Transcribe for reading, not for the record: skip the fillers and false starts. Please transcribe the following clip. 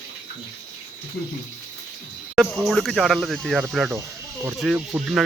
പൂളിക്ക് ചാടാനുള്ള തയ്യാറെടുപ്പിലാട്ടോ. കുറച്ച് ഫുഡ്.